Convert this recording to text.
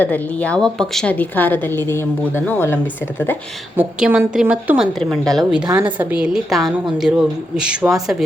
ಯಾವ ಪಕ್ಷ ಅಧಿಕಾರದಲ್ಲಿದೆ ಎಂಬುದನ್ನು ಅವಲಂಬಿಸಿರುತ್ತದೆ. ಮುಖ್ಯಮಂತ್ರಿ ಮತ್ತು ಮಂತ್ರಿಮಂಡಲವು ವಿಧಾನಸಭೆಯಲ್ಲಿ ತಾನು ಹೊಂದಿರುವ ವಿಶ್ವಾಸ.